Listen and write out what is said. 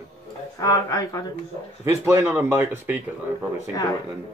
Oh, I got it. If it's playing on a mic, a speaker, then I'd probably sing to it then.